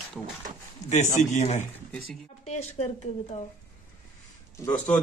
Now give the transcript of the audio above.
तो देसी घी में। देसी घी। आप टेस्ट करके बताओ। दोस्तों।